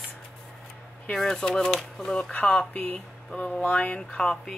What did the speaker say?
Here is a little coffee, the little lion coffee.